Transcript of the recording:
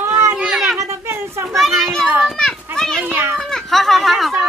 哇，你们两个都变成双胞胎了，还可以啊。好好好好。